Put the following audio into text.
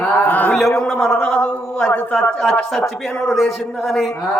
ఊళ్ళో ఉన్న మనరాజు చచ్చిపోయినోడు లేచిందా అని.